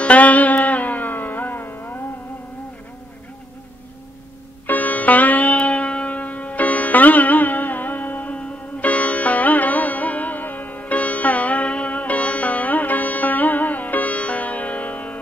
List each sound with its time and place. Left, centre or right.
0.0 s music: left
4.6 s music: left